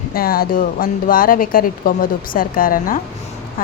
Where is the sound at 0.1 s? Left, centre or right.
Left.